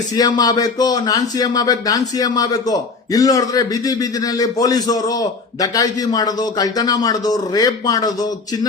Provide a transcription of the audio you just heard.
CM ಆಗ್ಬೇಕು, ನಾನ್ CM ಆಗ್ಬೇಕು, ನಾನ್ CM ಆಗ್ಬೇಕು. ಇಲ್ಲಿ ನೋಡಿದ್ರೆ ಬೀದಿ ಬೀದಿನಲ್ಲಿ ಪೊಲೀಸವರು ಡಕಾಯಿತಿ ಮಾಡೋದು, ಕಳ್ತನ ಮಾಡೋದು, ರೇಪ್ ಮಾಡೋದು, ಚಿನ್ನ.